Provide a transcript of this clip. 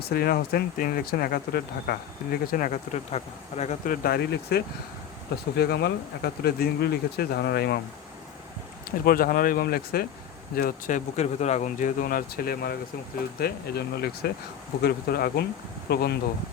সেলিনা হোসেন, তিনি লিখছেন ৭১-এর ঢাকা, তিনি লিখেছেন ৭১-এর ঢাকা। আর ৭১-এর ডায়েরি লিখছে সুফিয়া কামাল, ৭১-এর দিনগুলি লিখেছে জাহানারা ইমাম। এরপর জাহানারা ইমাম লিখছে যে হচ্ছে বুকের ভেতর আগুন, যেহেতু ওনার ছেলে মারা গেছে মুক্তিযুদ্ধে, এজন্য লিখছে বুকের ভেতর আগুন প্রবন্ধ।